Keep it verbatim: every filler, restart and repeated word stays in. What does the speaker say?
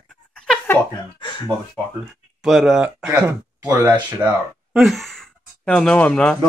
Fucking motherfucker. But, uh... You're gonna have to blur that shit out. Hell no, I'm not. No.